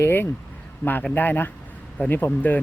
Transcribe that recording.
ง มากันได้นะ ตอนนี้ผมเดิน